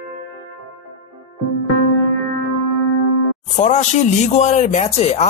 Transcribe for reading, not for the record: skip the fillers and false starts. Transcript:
ফরাসি লিগ ওয়ানের ম্যাচে।